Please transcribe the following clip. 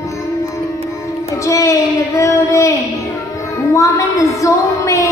J in the building. Woman the Zombie.